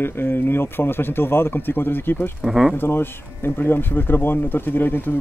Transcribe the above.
num nível de performance bastante elevado, a competir com outras equipas. Então nós empregamos fibra de carbono na torta e direita em tudo.